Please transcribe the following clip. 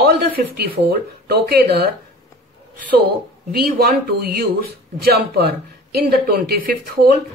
All the 50 fold together, so we want to use jumper in the 25th hole.